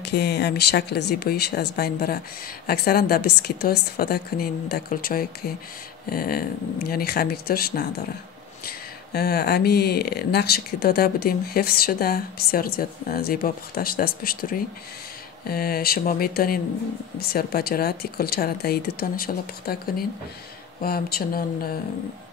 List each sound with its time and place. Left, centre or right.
0.0 s speech: left